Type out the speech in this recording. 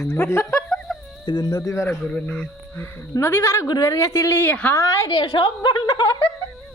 নদী, এই যে নদী পাড়ে ঘুরবে নিয়ে। নদী পাড়ে ঘুরবে গেছিলি? হায় রে সব।